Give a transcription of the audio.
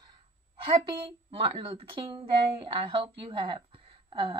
Happy Martin Luther King Day. I hope you have